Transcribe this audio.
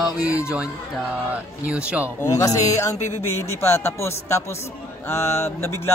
We joined the new show. Oo, kasi ang PBB hindi pa tapos, tapos nabigla.